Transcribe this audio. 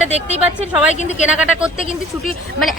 দেখতেই পাচ্ছেন সবাই কিন্তু কেনাকাটা করতে কিন্তু ছুটি, মানে।